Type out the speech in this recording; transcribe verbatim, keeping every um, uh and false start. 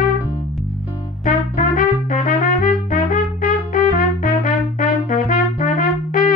(no speech)